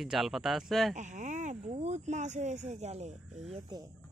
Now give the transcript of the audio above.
জাল পাতা আছে? হ্যাঁ, বহুত মাছ হয়েছে জালে, এই এতে।